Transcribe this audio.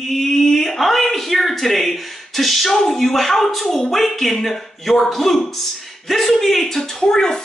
I'm here today to show you how to awaken your glutes. This will be a tutorial.